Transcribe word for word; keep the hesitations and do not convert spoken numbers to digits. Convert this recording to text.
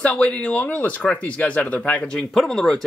Let's not wait any longer. Let's crack these guys out of their packaging, put them on the rotate.